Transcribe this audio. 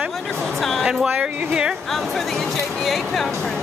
Wonderful time. And why are you here? For the NJBA conference.